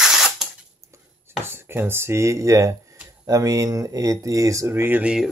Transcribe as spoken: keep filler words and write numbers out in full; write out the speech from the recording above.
As you can see, yeah, I mean, it is really,